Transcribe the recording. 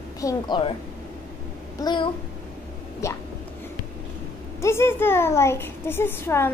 Pink or blue. Yeah. This is from